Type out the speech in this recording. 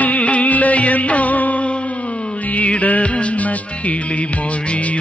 ഇല്ലയെന്നോ ഇടറുന്ന കിളിമൊഴിയോ.